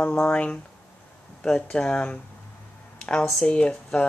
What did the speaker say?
Online, but I'll see if